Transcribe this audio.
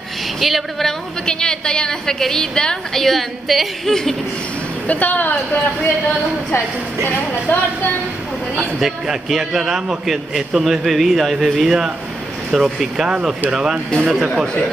Y le preparamos un pequeño detalle a nuestra querida ayudante. Con el apoyo de todos los muchachos. Tenemos la torta, un Aquí aclaramos que esto no es bebida, es bebida tropical o fioravanti, una de estas cosas.